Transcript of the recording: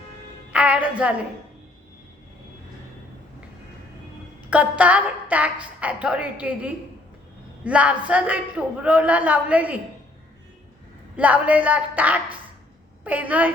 Add झाले. Qatar tax अथॉरिटीनी Larsen and टुब्रोला लावलेला tax penalty.